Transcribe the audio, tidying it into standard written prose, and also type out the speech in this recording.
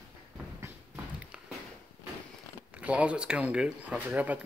The closet's coming good. I forgot about the